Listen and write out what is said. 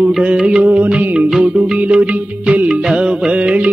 ഉടയോനെ ഒടുവിലൊരിക്കൽ അവളി.